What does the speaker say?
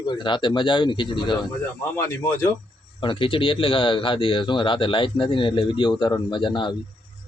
રાતે મજા આવી ને ખીચડી ખાવાની? મજા, મામાની મોજ હો. પણ ખીચડી એટલે ખાધી, શું રાતે લાઇટ નથી ને એટલે વિડીયો ઉતારવાની મજા ના આવી.